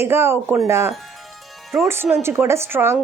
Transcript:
అవ్వకుండా రూట్స్ నుంచి కూడా స్ట్రాంగ్.